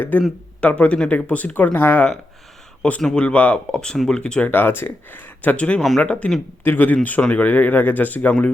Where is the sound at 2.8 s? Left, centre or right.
Left.